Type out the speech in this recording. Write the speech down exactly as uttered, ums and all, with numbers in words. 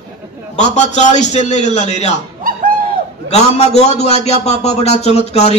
बाबा चालीस चेले गल्ला ले रहा। गांव में गोवा दुआ दिया, बाबा बड़ा चमत्कारी।